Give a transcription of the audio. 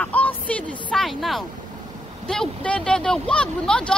All see the sign now. The world will not just.